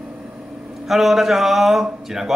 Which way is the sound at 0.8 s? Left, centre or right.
Centre.